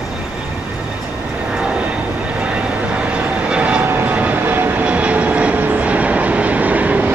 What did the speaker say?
(no speech)